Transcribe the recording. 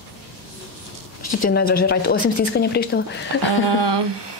Što ti je najdraže raditi, osim stiskanja pištolja?